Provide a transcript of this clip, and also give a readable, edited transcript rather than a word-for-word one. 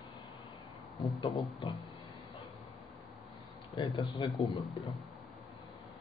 Mutta ei tässä sen kummempia.